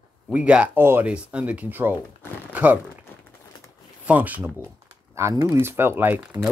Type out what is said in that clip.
We got all this under control, covered, functionable. I knew these felt like,